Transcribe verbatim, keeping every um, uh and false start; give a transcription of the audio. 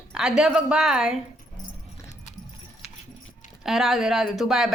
आद्या बघ, बाय. राहू दे, राहू दे, तू बाय.